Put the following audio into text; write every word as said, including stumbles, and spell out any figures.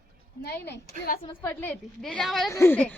नाही नाही, ते वाचूनच पडले ते. दे जेवायला नेऊन दे.